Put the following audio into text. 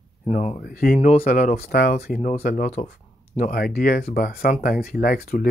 He knows a lot of styles, he knows a lot of ideas, but sometimes he likes to